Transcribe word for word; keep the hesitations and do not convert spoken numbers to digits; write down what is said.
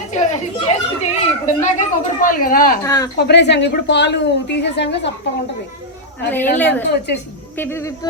Taste చెయ్యి. ఇప్పుడు ఇందాకే కొబ్బరి పాలు కదా, కొబ్బరి వేసాం. ఇప్పుడు పాలు తీసేసాక చప్పగా ఉంటది. అది ఏం లేదు. వచ్చేసింది. పిప్పి పిప్పి.